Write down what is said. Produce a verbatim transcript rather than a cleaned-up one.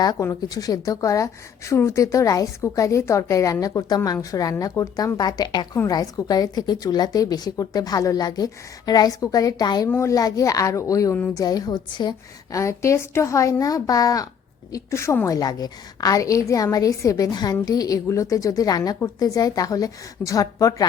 কোনো কিছু সেদ্ধ করা। শুরুতে তো রাইস কুকারে তরকারি রান্না করতাম, মাংস রান্না করতাম, বাট এখন রাইস কুকারের থেকে চুলাতেই বেশি করতে ভালো লাগে। রাইস কুকারে টাইমও লাগে আর ওই অনুযায়ী হচ্ছে টেস্টও হয় না বা একটু সময় লাগে। আর এই যে আমার এই সেভেন হ্যান্ডি, এগুলোতে যদি রান্না করতে যাই তাহলে ঝটপট।